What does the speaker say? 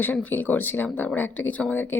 Feel করছিলাম। তারপর একটা কিছু আমাদেরকে।